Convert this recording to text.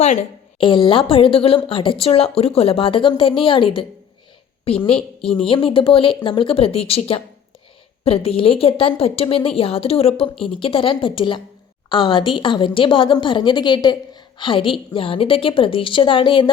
ആണ്. എല്ലാ പഴുതുകളും അടച്ചുള്ള ഒരു കൊലപാതകം തന്നെയാണിത്. പിന്നെ ഇനിയും ഇതുപോലെ നമ്മൾക്ക് പ്രതീക്ഷിക്കാം. പ്രതിയിലേക്ക് എത്താൻ പറ്റുമെന്ന് യാതൊരു ഉറപ്പും എനിക്ക് തരാൻ പറ്റില്ല. ആദി അവന്റെ ഭാഗം പറഞ്ഞത് കേട്ട് ഹരി ഞാനിതൊക്കെ പ്രതീക്ഷിച്ചതാണ് എന്ന.